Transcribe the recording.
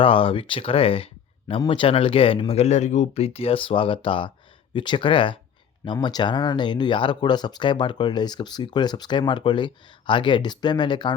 ವೀಕ್ಷಕರೇ, ನಮ್ಮ ಚಾನಲ್ಗೆ ನಿಮಗೆಲ್ಲರಿಗೂ ಪ್ರೀತಿಯ ಸ್ವಾಗತ. ವೀಕ್ಷಕರೇ, ನಮ್ಮ ಚಾನಲನ್ನು ಇನ್ನೂ ಯಾರು ಕೂಡ ಸಬ್ಸ್ಕ್ರೈಬ್ ಮಾಡ್ಕೊಳ್ಳಿ, ಸಬ್ಸ್ಕ್ರೈಬ್ ಮಾಡ್ಕೊಳ್ಳಿ. ಹಾಗೆ ಡಿಸ್ಪ್ಲೇ ಮೇಲೆ ಕಾಣುವ.